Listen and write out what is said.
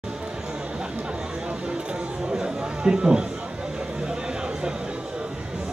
Tip-top.